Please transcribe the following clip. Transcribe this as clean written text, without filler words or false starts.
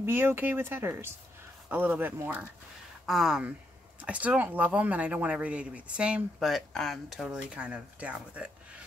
Be okay with headers a little bit more. I still don't love them, and I don't want every day to be the same, but I'm totally kind of down with it.